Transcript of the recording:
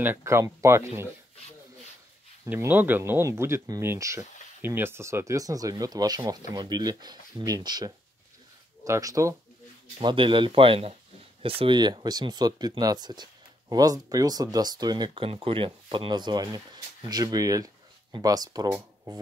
Компактней. Немного, но он будет меньше. И место, соответственно, займет в вашем автомобиле меньше. Так что модель Alpina SVE 815 у вас появился достойный конкурент под названием JBL Bass Pro.